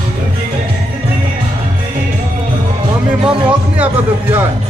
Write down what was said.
Mummy मम हक नहीं आबऽ देतियै।